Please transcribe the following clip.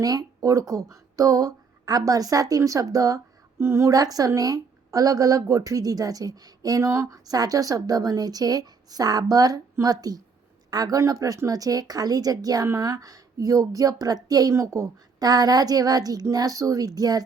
ઓળખો. તો આ બરસાતીમ શબ્દ મૂળાક્ષરને અલગ અલગ ગોઠવી દીધા છે, એનો સાચો શબ્દ બને છે સાબરમતી. આગળનો પ્રશ્ન છે, ખાલી જગ્યામાં યોગ્ય પ્રત્યય મૂકો. તારા જેવા જિજ્ઞાસુ વિદ્યાર્થી.